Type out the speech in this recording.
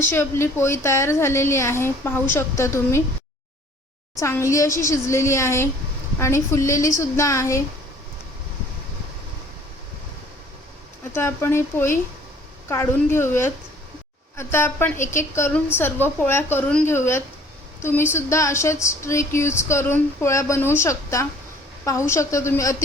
अशी आपली पोळी तयार झालेली आहे. पाहू शकता तुम्ही, चांगली अशी शिजलेली आहे आणि फुललेली सुद्धा आहे. आता आपण ही पोळी काढून घेऊयात. आता आपण एक एक करून सर्व पोळ्या करून घेऊयात. तुम्ही सुद्धा अशाच ट्रिक यूज करून पोळ्या बनवू शकता. पाहू शकता तुम्ही, अति.